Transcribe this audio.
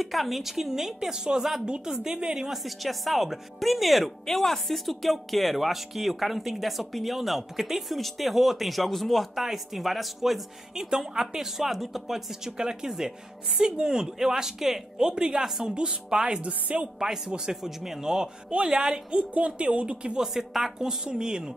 Basicamente que nem pessoas adultas deveriam assistir essa obra. Primeiro, eu assisto o que eu quero, eu acho que o cara não tem que dar essa opinião não, porque tem filme de terror, tem jogos mortais, tem várias coisas, então a pessoa adulta pode assistir o que ela quiser. Segundo, eu acho que é obrigação dos pais, do seu pai, se você for de menor, olharem o conteúdo que você tá consumindo.